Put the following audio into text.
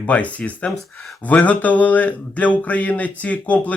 BAE Systems виготовили для України ці комплекси.